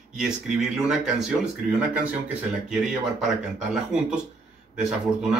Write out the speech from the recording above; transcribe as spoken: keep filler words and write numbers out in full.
Y escribirle una canción. Le escribió una canción que se la quiere llevar para cantarla juntos. Desafortunadamente,